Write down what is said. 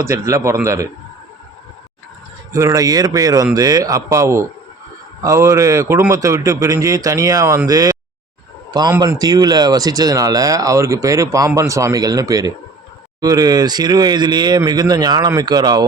58 பிறந்தார். இவரோட இயற்பெயர் வந்து அப்பாவு. அவர் குடும்பத்தை விட்டு பிரிஞ்சு தனியாக வந்து பாம்பன் தீவில் வசித்ததுனால அவருக்கு பேர் பாம்பன் சுவாமிகள்னு பேர். இவர் சிறு வயதிலேயே மிகுந்த ஞானமிக்கவராகவும்.